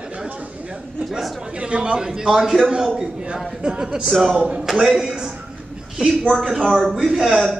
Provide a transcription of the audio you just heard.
On Kim Mulkey. So, ladies, keep working hard. We've had